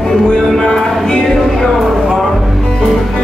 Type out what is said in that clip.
Will not heal your heart.